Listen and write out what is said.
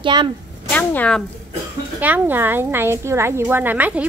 Trăm. Cá ống nhòm. Cá ống nhòm này kêu lại gì quên này, máy thủy.